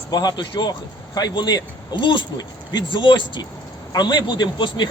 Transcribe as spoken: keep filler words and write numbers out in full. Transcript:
Багато що, хай вони луснуть від злості, а ми будемо посміхатися.